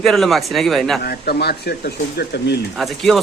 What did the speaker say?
Pair হলো মাক্সি নাকি ভাই? না। না, একটা মাক্সি, একটা সবজি, একটা মিলি। আচ্ছা, কি অবস্থা?